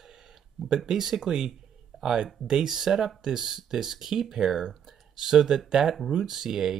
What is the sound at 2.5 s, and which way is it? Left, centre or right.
Speech, centre.